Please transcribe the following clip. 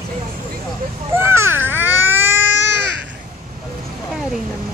Carinho.